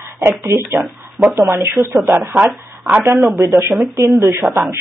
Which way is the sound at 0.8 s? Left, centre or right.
Right.